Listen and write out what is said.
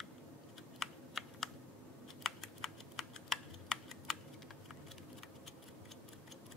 (no speech)